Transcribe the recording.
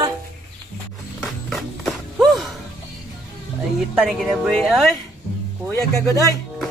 Whew. Ay, ita ni kinabuhi ay. Kuya kagod ay.